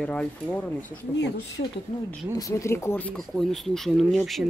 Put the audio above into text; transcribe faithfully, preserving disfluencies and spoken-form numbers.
Ральф Лорен и все, что хочешь. Нет, тут все, тут, ну, джинсы. Посмотри, корс какой, ну слушай, ну мне вообще.